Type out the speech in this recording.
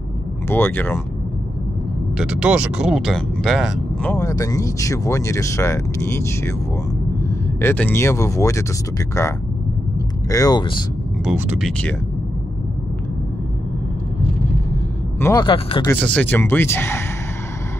блогером. Это тоже круто, да, но это ничего не решает, ничего. Это не выводит из тупика. Элвис был в тупике. Ну а как говорится, с этим быть?